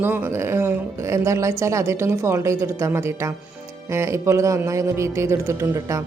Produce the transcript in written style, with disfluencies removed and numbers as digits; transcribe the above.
എന്താ ഉള്ളത് വെച്ചാൽ അതിട്ടൊന്ന് ഫോൾഡ് ചെയ്തെടുത്താൽ മതി കേട്ടോ. ഇപ്പോൾ ഇത് നന്നായി ഒന്ന് ബീറ്റ് ചെയ്തെടുത്തിട്ടുണ്ട് കേട്ടോ.